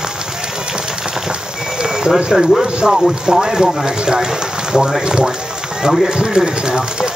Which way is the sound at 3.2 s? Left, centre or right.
Right.